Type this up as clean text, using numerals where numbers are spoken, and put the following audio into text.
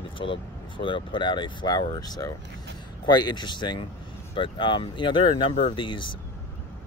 Before they'll put out a flower. So quite interesting. But you know, there are a number of these.